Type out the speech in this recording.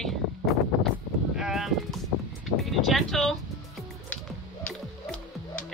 You can do gentle.